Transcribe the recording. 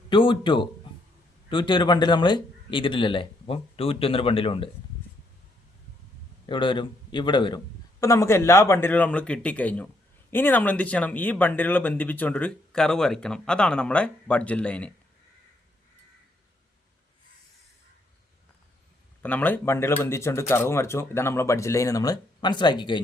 2 2 2 2 ഒരു ബണ്ടിൽ നമ്മൾ എഴുതിയിട്ടില്ലല്ലേ? അപ്പം 2 2 എന്നൊരു ബണ്ടിലുണ്ട്. എവിടെ വരും? ഇവിടെ വരും. അപ്പം നമുക്ക് എല്ലാ ബണ്ടിലുകളും നമ്മൾ കിട്ടിക്കഴിഞ്ഞു. ഇനി നമ്മൾ എന്ത് ചെയ്യണം? ഈ ബണ്ടിലുകൾ ബന്ധിപ്പിച്ചുകൊണ്ടൊരു കർവ് വരയ്ക്കണം. അതാണ് നമ്മുടെ ബഡ്ജറ്റ് ലൈന്. അപ്പം നമ്മൾ ബണ്ടിലുകൾ ബന്ധിച്ചുകൊണ്ട് കർവ് വരച്ചു. ഇതാണ് നമ്മളെ ബഡ്ജറ്റ് ലൈന് നമ്മൾ മനസ്സിലാക്കി കഴിഞ്ഞു.